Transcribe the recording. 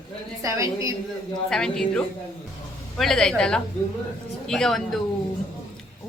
70. 70 ಇದ್ರು. ಒಳ್ಳೇದಾಯ್ತಲ್ಲ. ಈಗ ಒಂದು.